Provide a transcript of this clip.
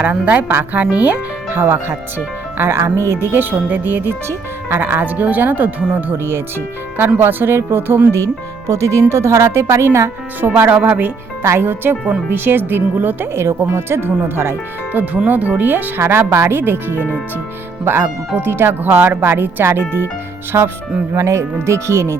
বারান্দায় পাখা নিয়ে হাওয়া খাচ্ছে, আর আমি এদিকে সন্ধে দিয়ে দিচ্ছি। আর আজকেও জানো তো ধুনো ধরিয়েছি, কারণ বছরের প্রথম দিন, প্রতিদিন তো ধরাতে পারি না শোবার অভাবে, তাই হচ্ছে কোন বিশেষ দিনগুলোতে এরকম হচ্ছে ধুনো ধরাই। তো ধুনো ধরিয়ে সারা বাড়ি দেখিয়ে নিচ্ছি, বা প্রতিটা ঘর, বাড়ির চারিদিক সব মানে দেখিয়ে নিচ্ছি।